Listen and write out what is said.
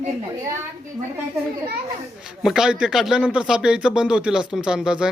मग काय करायचं? मग काय ते काढल्यानंतर साप यायचं बंद होतील असं तुमचा अंदाज आहे?